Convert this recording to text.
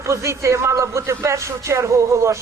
Позиція мала бути в першу чергу оголошена.